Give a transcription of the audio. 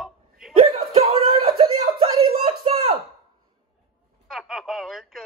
Here goes Cohen Arnold to the outside. He locks up.